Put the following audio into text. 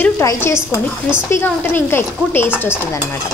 మీరు ట్రై చేసుకోండి, క్రిస్పీగా ఉంటేనే ఇంకా ఎక్కువ టేస్ట్ వస్తుంది అనమాట.